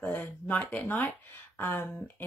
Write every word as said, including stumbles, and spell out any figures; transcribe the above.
the night that night, um, and